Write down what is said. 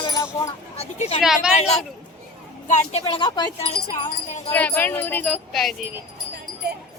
ಅದಕ್ಕೆ ಶ್ರವಣೂರು. ಗಂಟೆ ಬೆಳಗಾಕ್ ಹೋಯ್ತಾಳೆ ಶ್ರಾವಣ. ಶ್ರವಣೂರಿಗೆ ಹೋಗ್ತಾ ಇದೀವಿ. ಗಂಟೆ.